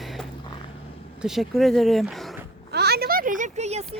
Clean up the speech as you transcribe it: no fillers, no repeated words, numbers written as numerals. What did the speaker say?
Teşekkür ederim. Aa anne bak, Recep Köy yazısını.